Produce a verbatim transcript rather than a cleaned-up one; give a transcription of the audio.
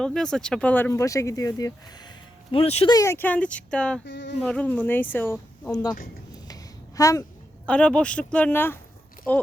Olmuyorsa çapalarım boşa gidiyor diyor. Bu, şu da ya kendi çıktı ha. Marul mu neyse o ondan. Hem ara boşluklarına o.